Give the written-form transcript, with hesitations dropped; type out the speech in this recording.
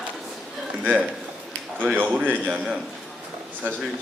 근데 그걸 역으로 얘기하면 사실.